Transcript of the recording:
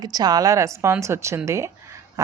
చాలా రెస్పాన్స్ వచ్చింది.